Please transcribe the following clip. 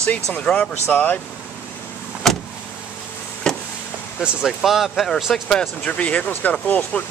Seats on the driver's side. This is a 5 or 6 passenger vehicle. It's got a full split.